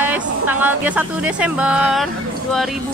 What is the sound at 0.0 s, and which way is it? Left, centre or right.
Speech, centre.